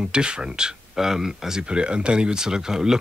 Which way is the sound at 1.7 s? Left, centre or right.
Centre.